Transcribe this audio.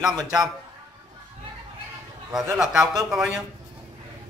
95% và rất là cao cấp các bác nhé.